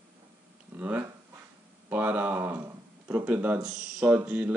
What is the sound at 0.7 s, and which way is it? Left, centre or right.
Speech, right.